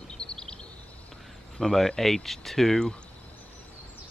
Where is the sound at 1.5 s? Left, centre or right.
Centre.